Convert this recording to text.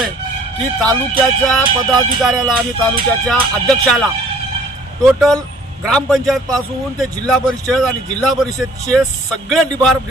की तालुक्याच्या पदाधिकाऱ्याला आणि तालुक्याच्या अध्यक्षाला टोटल ग्रामपंचायतपासून ते जिल्हा परिषद आणि जिल्हा परिषदचे सगळे.